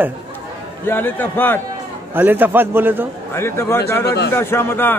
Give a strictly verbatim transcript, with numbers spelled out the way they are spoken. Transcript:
ये अली तफात। अली तफात बोले तो? अली तफात दादा जिंदा शाह मदार।